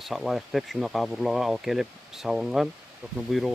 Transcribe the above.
Сакълайыкъ деп, шуну къабурлагъа алып гелип салынгъан. Буйругъу.